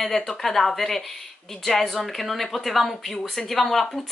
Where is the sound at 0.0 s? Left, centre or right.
Centre.